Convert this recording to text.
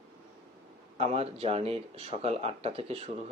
আমার জার্নির সকাল 8টা থেকে শুরু।